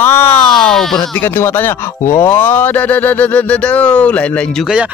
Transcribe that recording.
Wow, perhatikan tuh matanya. Wow, lain-lain juga ya.